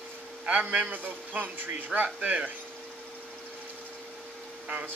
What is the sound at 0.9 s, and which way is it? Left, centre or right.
Speech, right.